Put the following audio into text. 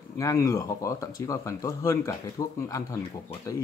Ngang ngửa hoặc có thậm chí có phần tốt hơn cả cái thuốc an thần của Tây y.